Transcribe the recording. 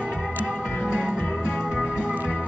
(no speech)